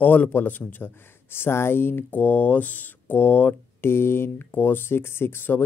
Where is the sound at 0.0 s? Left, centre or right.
Left.